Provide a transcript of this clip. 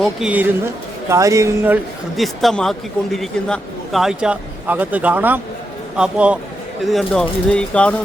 നോക്കിയിരുന്ന് കാര്യങ്ങൾ ഹൃദിസ്ഥമാക്കിക്കൊണ്ടിരിക്കുന്ന കാഴ്ച അകത്ത് കാണാം. അപ്പോൾ ഇത് കണ്ടോ, ഇത് ഈ കാണുന്ന.